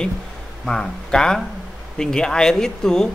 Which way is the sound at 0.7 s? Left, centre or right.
Centre.